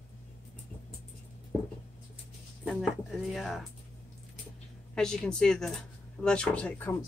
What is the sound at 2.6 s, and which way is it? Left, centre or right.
Speech, centre.